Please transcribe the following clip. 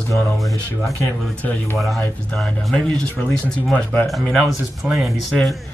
Going on with his shoe. I can't really tell you why the hype is dying down. Maybe he's just releasing too much, but I mean, that was his plan. He said